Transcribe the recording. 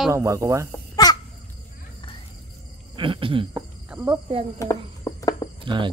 Luôn bà cô bác. Bút lên cho bà.